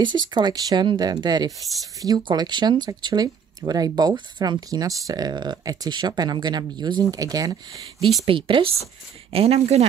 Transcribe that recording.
This is collection, there is few collections actually, what I bought from Tina's Etsy shop, and I'm gonna be using again these papers, and I'm gonna